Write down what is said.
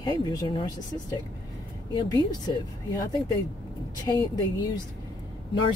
Behaviors are narcissistic, abusive. I think they used